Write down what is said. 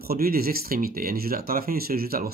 Produit des extrémités، يعني جداء الطرفين يساوي جداء.